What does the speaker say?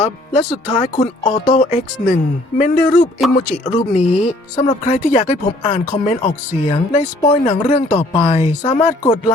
บ และสุดท้ายคุณ Auto X1 เม้นด้วยรูปอิโมจิรูปนี้สำหรับใครที่อยากให้ผมอ่านคอมเมนต์ออกเสียงในสปอยหนังเรื่องต่อไป สามารถกดไล